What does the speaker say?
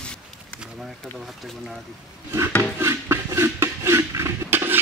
বাবার একটা তো ভাতটা একবার নাড়া দিই।